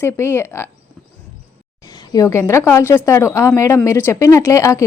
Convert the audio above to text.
Yogendra call చేస్తాడు. ఆ madam, మీరు చెప్పినట్లే ఆ